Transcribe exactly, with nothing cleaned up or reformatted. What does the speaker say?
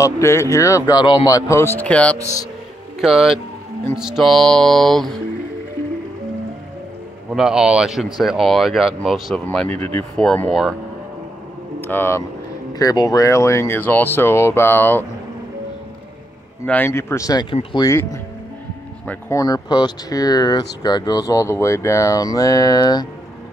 Update here, I've got all my post caps cut, installed. Well, not all, I shouldn't say all. I got most of them. I need to do four more. Um, cable railing is also about ninety percent complete. My corner post here, this guy goes all the way down there.